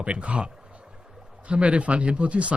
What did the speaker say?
เป็นข้า ถ้าแม่ได้ฝันเห็นโพธิสัตว์